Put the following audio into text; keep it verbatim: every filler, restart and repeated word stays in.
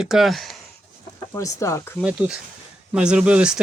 Ось так. Ми тут ми зробили.